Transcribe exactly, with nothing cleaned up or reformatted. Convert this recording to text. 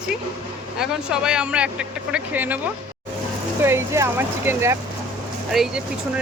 এখন সবাই আমরা একটা একটা করে খেয়ে নেবো। তো এই যে আমার চিকেন র্যাপ, আর এই যে পিছনের।